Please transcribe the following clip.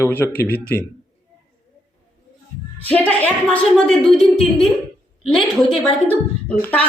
অভিযোগ কি ভিত্তিহীন? সেটা এক মাসের মধ্যে 2 দিন 3 দিন লেট হইতে পারে, কিন্তু তা।